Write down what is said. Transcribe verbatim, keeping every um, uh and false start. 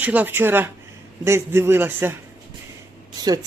Бачила вчора, десь дивилася. Все.